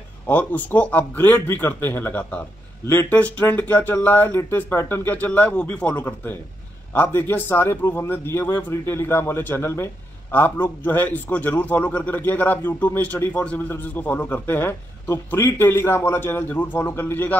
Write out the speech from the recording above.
और उसको अपग्रेड भी करते हैं लगातार। लेटेस्ट ट्रेंड क्या चल रहा है, लेटेस्ट पैटर्न क्या चल रहा है, वो भी फॉलो करते हैं। आप देखिए सारे प्रूफ हमने दिए हुए हैं फ्री टेलीग्राम वाले चैनल में। आप लोग जो है इसको जरूर फॉलो करके रखिए। अगर आप यूट्यूब में study for civil services को फॉलो करते हैं तो फ्री टेलीग्राम वाला चैनल जरूर फॉलो कर लीजिएगा।